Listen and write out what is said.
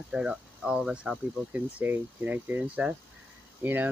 That all of us, how people can stay connected and stuff. You know.